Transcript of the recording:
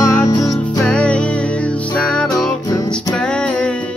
Hard to face that open space.